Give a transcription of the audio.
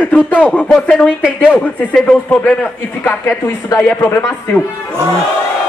Trutão, você não entendeu. Se você vê os problemas e ficar quieto, isso daí é problema seu.